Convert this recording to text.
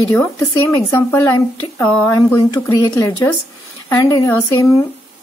Video. The same example I'm going to create ledgers, and in same.